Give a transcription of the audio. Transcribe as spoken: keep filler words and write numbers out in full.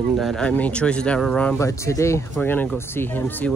That I made choices that were wrong, but today we're gonna go see him, see what